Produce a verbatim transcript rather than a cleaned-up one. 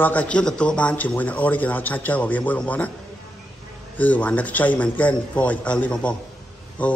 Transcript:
រាល់ការជាទទួលបានជាមួយនឹង original charger របស់វាមួយបងប្អូនណាគឺវ៉ានឹកខ្ចីមែនទែន ហ្វ័រ X L នេះបងប្អូន។